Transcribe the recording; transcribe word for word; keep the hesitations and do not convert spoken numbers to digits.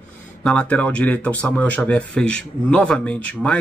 Na lateral direita, o Samuel Xavier fez novamente mais